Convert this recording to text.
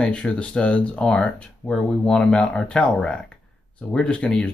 Made sure the studs aren't where we want to mount our towel rack. So we're just going to use